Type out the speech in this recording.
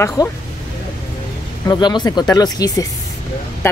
Abajo nos vamos a encontrar los gises.